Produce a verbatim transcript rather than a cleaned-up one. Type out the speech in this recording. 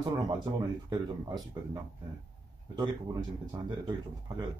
손으로 한번 만져보면 이 두께를 좀 알 수 있거든요. 예. 이쪽의 부분은 지금 괜찮은데 이쪽이 좀 더 파줘야 될 것 같아요.